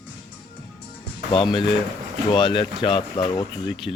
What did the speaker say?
Family tuvalet kağıtlar 32.